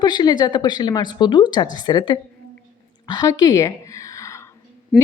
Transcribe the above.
ಪರಿಶೀಲನೆ, ಜಾತಕ ಪರಿಶೀಲನೆ ಮಾಡಿಸ್ಬೋದು, ಚಾರ್ಜಸ್ ಇರುತ್ತೆ. ಹಾಗೆಯೇ.